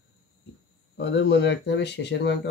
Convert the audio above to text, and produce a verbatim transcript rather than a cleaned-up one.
আমাদের মনে রাখতে হবে শেষের মানটা।